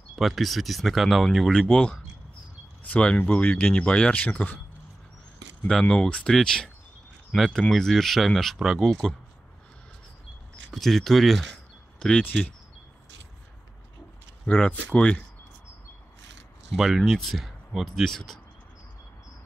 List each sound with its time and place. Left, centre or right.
0.1 s speech: centre
5.7 s speech: centre
10.7 s speech: centre
12.0 s speech: centre
14.4 s speech: centre
16.7 s speech: centre